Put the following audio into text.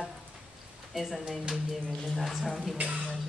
That is a name they gave him, and that's how he was registered.